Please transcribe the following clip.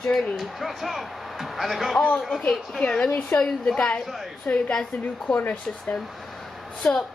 Journey. Oh, okay. Here, let me show you guys the new corner system. So.